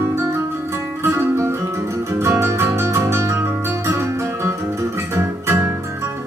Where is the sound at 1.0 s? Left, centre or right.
Right.